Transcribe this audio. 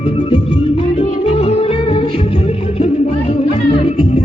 দক্ষিণ।